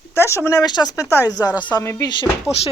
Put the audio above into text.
Те, що мене весь час питають зараз, саме більше по.